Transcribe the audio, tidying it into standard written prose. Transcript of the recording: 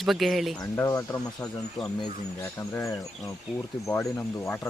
ಬಗ್ಗೆ ಹೇಳಿ. Under water massage ಅಂತೂ ಅಮೇಝಿಂಗ್. ಯಾಕಂದರೆ ಪೂರ್ತಿ ಬಾಡಿ ನಮ್ಮದು ವಾಟರ್.